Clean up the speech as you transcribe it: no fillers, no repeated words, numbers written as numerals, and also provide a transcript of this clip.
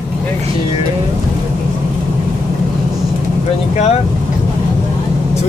Thank you. 그러니까.